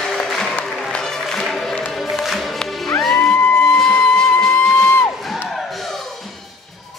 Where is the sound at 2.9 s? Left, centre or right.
Centre.